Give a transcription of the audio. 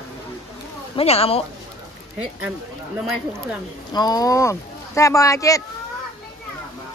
ไม่อย่างอามุ เฮ้ยอันหน่อไม้ทุ่งเครื่อง โอ้แซ่บบ่อาเจ็ด